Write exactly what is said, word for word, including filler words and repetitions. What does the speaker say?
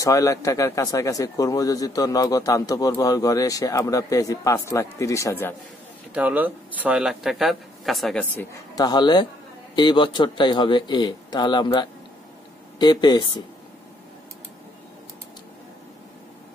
ছয় লাখ টাকার কাছাকাছি ক্রমযোজিত নগদ আন্তঃপ্রবাহ ঘরে এসে আমরা পেয়েছি পাঁচ লাখ তিরিশ হাজার। এটা হলো ছয় লাখ টাকার কাছাকাছি। তাহলে এই বছরটাই হবে এ, তাহলে আমরা এ পেয়েছি।